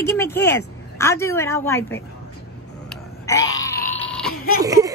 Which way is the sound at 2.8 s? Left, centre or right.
Centre.